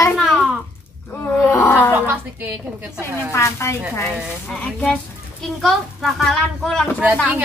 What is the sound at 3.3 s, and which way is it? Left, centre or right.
Speech, left.